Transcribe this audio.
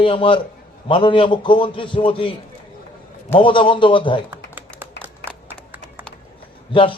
আমার মাননীয় মুখ্যমন্ত্রী শ্রীমতী মমতা বন্দ্যোপাধ্যায়, যার।